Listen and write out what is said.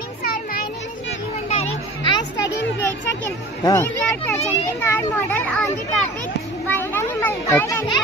Sir, my name is Miri Bhandari. I study in grade second. Today we are presenting our model on the topic wild animal. Wild animal.